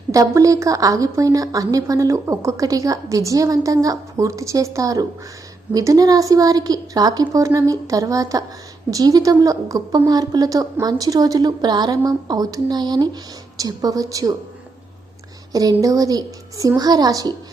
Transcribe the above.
డబ్బు లేక ఆగిపోయిన అన్ని పనులు ఒక్కొక్కటిగా విజయవంతంగా పూర్తి చేస్తారు. మిథున రాశి వారికి రాఖీ పౌర్ణమి తర్వాత జీవితంలో గొప్ప మార్పులతో మంచి రోజులు ప్రారంభం అవుతున్నాయని చెప్పవచ్చు. రెండవది సింహరాశి.